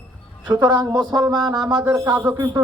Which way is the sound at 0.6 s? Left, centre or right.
Right.